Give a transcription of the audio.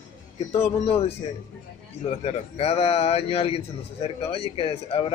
Que todo el mundo dice, y lo declara, cada año alguien se nos acerca, oye, que habrá.